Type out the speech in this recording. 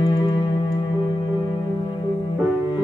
(no speech)